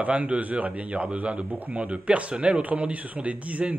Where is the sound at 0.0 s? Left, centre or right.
Right.